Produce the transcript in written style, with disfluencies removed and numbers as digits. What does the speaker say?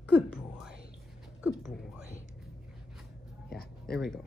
Good boy. Good boy. Yeah, there we go.